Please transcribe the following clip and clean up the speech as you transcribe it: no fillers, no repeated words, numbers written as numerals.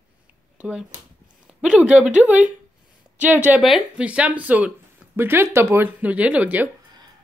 Samsung.